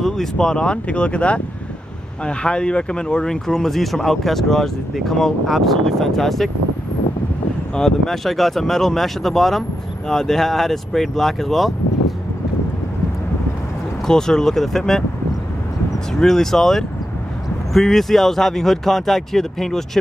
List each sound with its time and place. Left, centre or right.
0.0 s speech: centre
7.7 s speech: centre
14.0 s speech: centre
16.2 s speech: centre